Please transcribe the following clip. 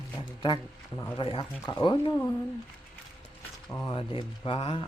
Dagdag, mauray akong kaunon. Oh, di ba?